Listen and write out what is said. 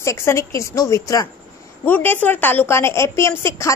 શૈક્ષણિક કિટ્સનું વિતરણ. ગરુડેશ્વર તાલુકાના એપીએમસી ખાતે.